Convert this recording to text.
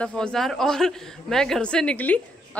फौजदार, और मैं घर से निकली।